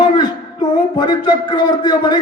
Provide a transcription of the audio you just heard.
ವಿಷ್ಣು ಬಲಿಚಕ್ರವರ್ತಿಯ ಬಳಿ.